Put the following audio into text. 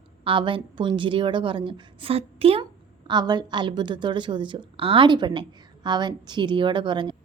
അവൻ പുഞ്ചിരിയോടെ പറഞ്ഞു. സത്യം? അവൾ അത്ഭുതത്തോടെ ചോദിച്ചു. ആടി പെണ്ണെ, അവൻ ചിരിയോടെ പറഞ്ഞു.